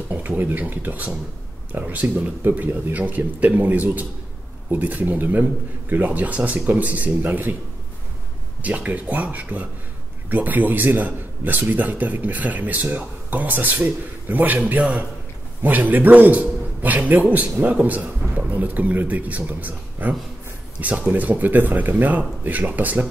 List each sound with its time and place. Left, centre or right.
0.1 s a man's voice: right
8.6 s a man's voice: right